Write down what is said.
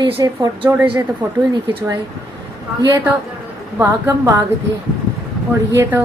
इसे जोड़े से तो फोटो ही नहीं खिंचवाई, ये तो भागम भाग थे और ये तो।